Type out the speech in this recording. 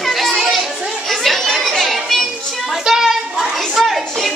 That's it. Yep, that's it. Third, first.